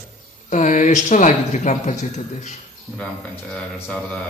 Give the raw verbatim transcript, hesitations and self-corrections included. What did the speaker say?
ಎಷ್ಟರಲ್ಲಾಗಿದ್ರಿ ಗ್ರಾಮ ಪಂಚಾಯತ್ ಅಧ್ಯಕ್ಷ? ಗ್ರಾಮ ಪಂಚಾಯತ್ ಎರಡು ಸಾವಿರದ.